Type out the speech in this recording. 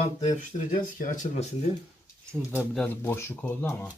Bantla yapıştıracağız ki açılmasın diye. Şurada biraz boşluk oldu ama.